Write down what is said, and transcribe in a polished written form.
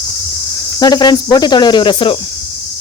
ನೋಡಿ ಫ್ರೆಂಡ್ಸ್, ಬೋಟಿ ತೊಳೆಯೋರು ಇವ್ರ ಹೆಸರು.